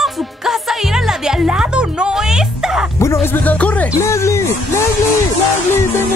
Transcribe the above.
Su casa era la de al lado, no esta. Bueno, es verdad. ¡Corre! ¡Leslie! ¡Leslie! ¡Leslie! ¡Ven!